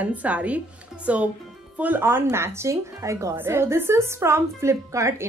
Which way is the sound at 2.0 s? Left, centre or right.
Right.